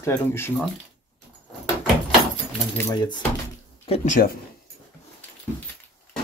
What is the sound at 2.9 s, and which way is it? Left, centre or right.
Speech, centre.